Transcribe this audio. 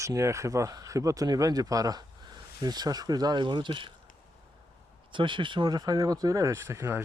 Nie, chyba to nie będzie para. Więc trzeba szukać dalej, może coś jeszcze może fajnego tutaj leżeć w takim razie.